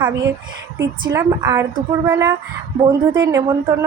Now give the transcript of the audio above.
খাইয়ে দিচ্ছিলাম। আর দুপুরবেলা বন্ধুদের নেমন্তন্ন।